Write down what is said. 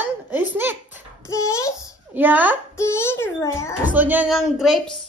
Is it? This. Yeah? Gusto niya ng grapes.